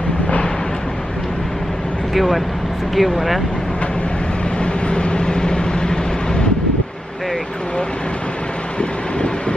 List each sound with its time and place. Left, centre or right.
2.1 s speech: centre
4.8 s vehicle: left